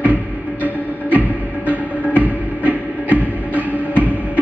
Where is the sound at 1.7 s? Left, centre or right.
Right.